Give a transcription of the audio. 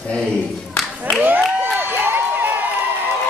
Hey.